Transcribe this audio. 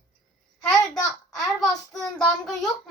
Her bastığın damga yok mu?